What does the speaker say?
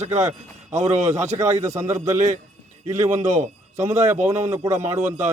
ಅವರು ಶಾಸಕರಾಗಿದ್ದ ಸಂದರ್ಭದಲ್ಲಿ ಇಲ್ಲಿ ಒಂದು ಸಮುದಾಯ ಭವನವನ್ನು ಕೂಡ ಮಾಡುವಂಥ.